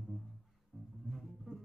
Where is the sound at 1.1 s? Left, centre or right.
Centre.